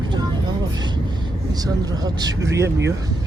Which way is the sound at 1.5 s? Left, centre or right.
Centre.